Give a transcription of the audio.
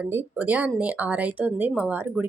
ఉదయాన్నే 6 అవుతుంది. మా వారు గుడికి.